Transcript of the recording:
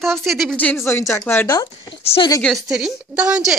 Tavsiye edebileceğimiz oyuncaklardan. Şöyle göstereyim. Daha önce